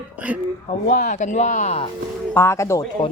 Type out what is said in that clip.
เขาว่ากันว่าปลากระโดดชน